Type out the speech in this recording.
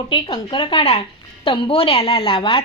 छोटे कंकर काढा, तंबोऱ्याला लावा.